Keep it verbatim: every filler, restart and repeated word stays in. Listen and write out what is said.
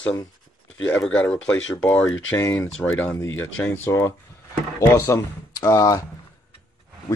If you ever got to replace your bar, your chain, it's right on the uh, chainsaw. Awesome. Uh, we